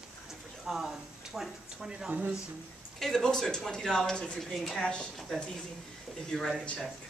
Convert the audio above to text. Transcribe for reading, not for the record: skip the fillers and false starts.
I forgot. $20. Okay, the books are $20. If you're paying cash, that's easy. If you're writing a check,